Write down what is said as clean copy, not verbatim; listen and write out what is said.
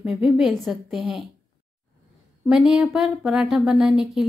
में भी बेल सकते हैं। मैंने यहाँ पर पराठा बनाने के